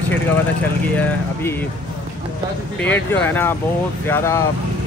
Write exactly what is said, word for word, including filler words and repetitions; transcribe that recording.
Shade का पता चल गया है। अभी पेट जो है ना बहुत ज़्यादा।